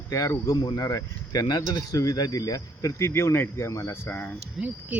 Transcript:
तयार उगम होणार आहे, त्यांना जर सुविधा दिल्या तर ती देव नाहीत काय मला सांग? आहेत की.